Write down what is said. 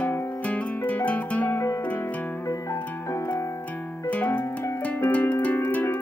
(no speech)